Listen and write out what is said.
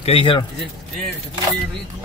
¿Qué dijeron? Dice, que estuvo bien rico.